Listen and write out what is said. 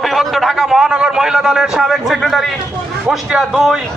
বিভক্ত ঢাকা মহানগর মহিলা দলের সাবেক সেক্রেটারি, কুষ্টিয়া 2।